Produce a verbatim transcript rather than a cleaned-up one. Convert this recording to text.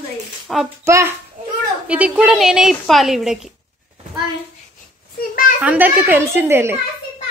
అబ్బా, ఇది కూడా నేనే ఇప్పాలి ఈవిడకి, అందరికి తెలిసిందేలే.